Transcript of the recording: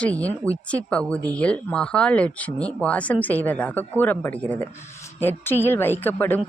நெற்றியின் உச்சி பகுதியில் மகாலட்சுமி வாசம் செய்வதாக கூறப்படுகிறது. நெற்றியில் வைக்கப்படும்.